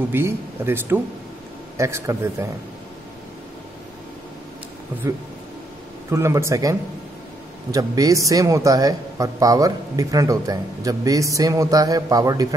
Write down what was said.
B raise to x कर देते हैं। Rule number second, जब बेस सेम होता है और पावर डिफरेंट होते हैं, जब बेस सेम होता है पावर डिफरेंट।